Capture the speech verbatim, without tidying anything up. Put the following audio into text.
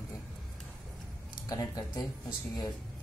Connect करते हैं उसकी।